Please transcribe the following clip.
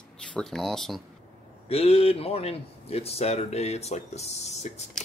It's freaking awesome. Good morning. It's Saturday. It's like the 16th.